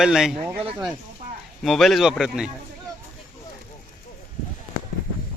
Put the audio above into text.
नाही. मोबाईलच नाही. मोबाईलच वापरत नाही.